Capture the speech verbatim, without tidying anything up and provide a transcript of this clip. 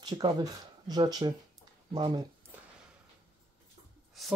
Ciekawych rzeczy mamy.